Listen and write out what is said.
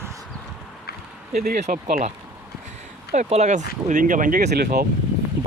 এদিকে সব কলা, ওই কলা গাছ ওই দিনকে ভেঙে গেছিলো সব।